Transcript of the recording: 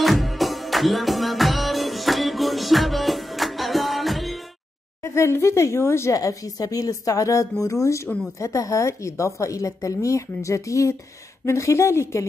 لما بعرف يكون شبه. هذا الفيديو جاء في سبيل استعراض مروج أنوثتها، إضافة إلى التلميح من جديد من خلال.